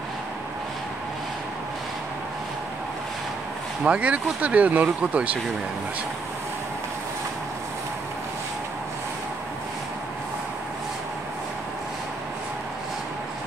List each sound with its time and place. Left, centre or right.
3.8 s speech: right